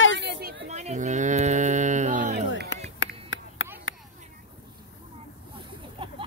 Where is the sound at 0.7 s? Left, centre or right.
Right.